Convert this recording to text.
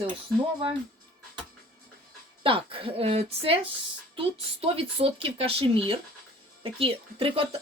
Це основа. Так, це тут 100% кашемір. Такі.